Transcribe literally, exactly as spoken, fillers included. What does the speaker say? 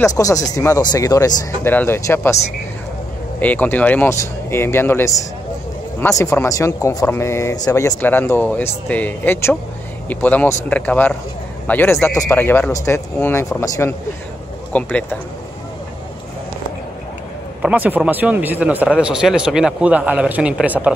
Las cosas, estimados seguidores de Heraldo de Chiapas, eh, continuaremos enviándoles más información conforme se vaya aclarando este hecho y podamos recabar mayores datos para llevarle a usted una información completa. Por más información, visite nuestras redes sociales o bien acuda a la versión impresa para